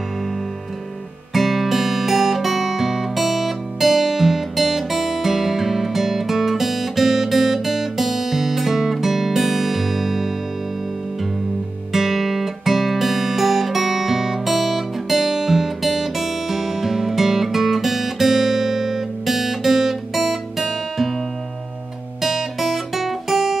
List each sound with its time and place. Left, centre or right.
1.3 s music: centre
11.9 s guitar: centre
22.2 s guitar: centre